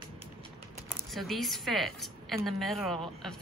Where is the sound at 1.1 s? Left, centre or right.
Centre.